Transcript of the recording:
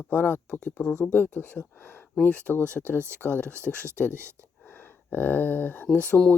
Апарат поки проробив, то все. Мені всталося 30 кадрів з тих 60. Не сумую.